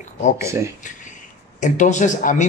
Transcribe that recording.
Ok. Sí. Entonces, a mí